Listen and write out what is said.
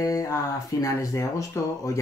A finales de agosto o ya.